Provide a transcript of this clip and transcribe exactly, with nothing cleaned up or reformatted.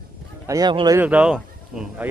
Anh em không lấy được đâu. Ừ, anh.